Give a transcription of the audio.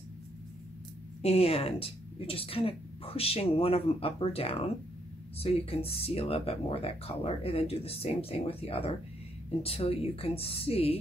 And you're just kind of pushing one of them up or down so you can see a little bit more of that color, and then do the same thing with the other until you can see.